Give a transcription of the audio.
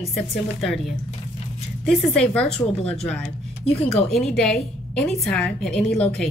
September 30th. This is a virtual blood drive. You can go any day, anytime, and any location.